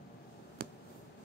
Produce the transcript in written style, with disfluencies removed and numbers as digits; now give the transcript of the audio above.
(no speech)